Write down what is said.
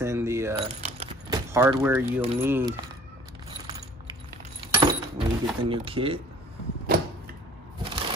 And the hardware you'll need when you get the new kit.